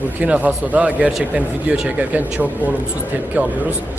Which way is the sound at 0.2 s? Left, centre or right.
Centre.